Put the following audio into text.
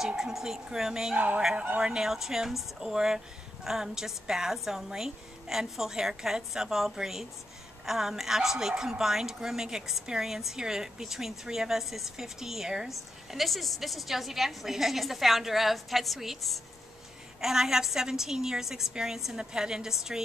Do complete grooming or nail trims or just baths only, and full haircuts of all breeds. Actually, combined grooming experience here between three of us is 50 years. And this is Josie Van Fleet. She's the founder of PetSuites. And I have 17 years experience in the pet industry.